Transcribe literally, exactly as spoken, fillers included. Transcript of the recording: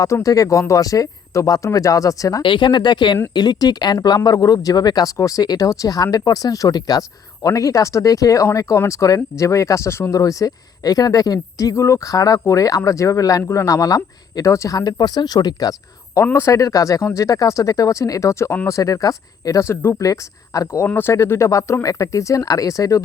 Bathroom থেকে গন্ধ আসে, তো বাথরুমে যাওয়া যাচ্ছে না। এইখানে দেখেন electric and plumber group যেভাবে কাজ করছে, এটা হচ্ছে হান্ড্রেড পার্সেন্ট সঠিক কাজ। অনেকেই কাজটা দেখে অনেক কমেন্টস করেন যেভাবে এই কাজটা সুন্দর হয়েছে। এখানে দেখেন টিগুলো খাড়া করে আমরা যেভাবে লাইনগুলো নামালাম, এটা হচ্ছে হান্ড্রেড পার্সেন্ট সঠিক কাজ। অন্য সাইডের কাজ, এখন যেটা কাজটা দেখতে পাচ্ছেন এটা হচ্ছে অন্য সাইডের কাজ, এটা হচ্ছে ডুপ্লেক্স। আর অন্য সাইডে দুইটা বাথরুম, একটা কিচেন, আর এ সাইডেও।